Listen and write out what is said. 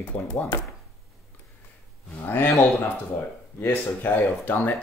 I am old enough to vote. Yes, okay, I've done that.